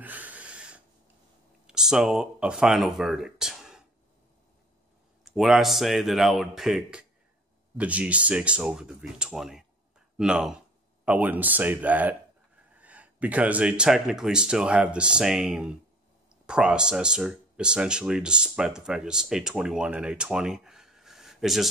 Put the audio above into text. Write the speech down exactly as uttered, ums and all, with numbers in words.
So, a final verdict. Would I say that I would pick the G six over the V twenty? No, I wouldn't say that, because they technically still have the same processor, essentially, despite the fact it's eight twenty-one and eight twenty. It's just